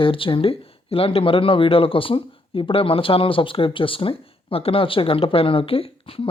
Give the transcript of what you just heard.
Share చేయండి. ఇలాంటి మరెన్నో వీడియోల కోసం ఇప్పుడే మన ఛానల్ సబ్స్క్రైబ్ చేసుకుని పక్కనే వచ్చే గంట పైన నొక్కి.